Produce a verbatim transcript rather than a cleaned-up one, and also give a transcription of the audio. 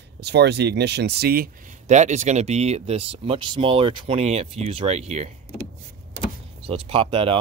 As far as the ignition C, that is gonna be this much smaller twenty amp fuse right here. So let's pop that out.